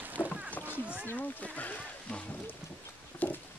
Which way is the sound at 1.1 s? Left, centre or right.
Left.